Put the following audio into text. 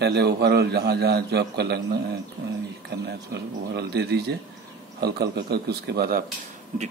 पहले ओवरऑल जहाँ जहाँ जो आपका लगना करना है तो ओवरऑल दे दीजिए हल्का हल्का करके, उसके बाद आप।